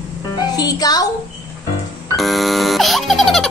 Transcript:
Hikaw?